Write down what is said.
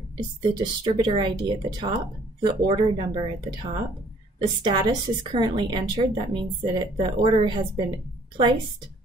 It's the distributor ID at the top, the order number at the top. The status is currently entered. That means that the order has been placed.